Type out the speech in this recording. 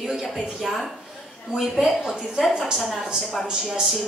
Για παιδιά, μου είπε ότι δεν θα ξανάρθει σε παρουσίασή.